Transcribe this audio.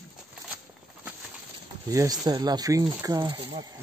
Y esta es la finca.